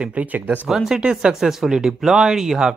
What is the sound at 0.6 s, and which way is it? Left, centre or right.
Speech, centre.